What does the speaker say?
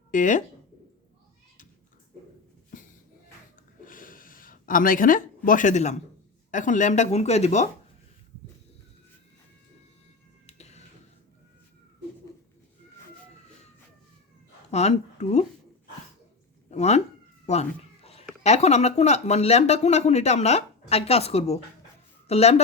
এ আমরা এখানে বসে দিলাম। এখন ল্যামডা গুণ করে দিব। 1 2 1 1। এখন আমরা কোনা মানে ল্যামডা কোনাকুনিটা আমরা আগে কাজ করব। তো ল্যামডা।